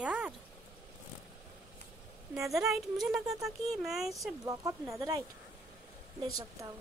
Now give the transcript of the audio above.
यार। नेदरराइट, मुझे लगा था कि मैं इससे block of netherite ले सकता हूँ।